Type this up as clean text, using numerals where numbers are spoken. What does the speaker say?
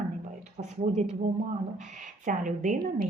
Вас вводять в оману. Ця людина не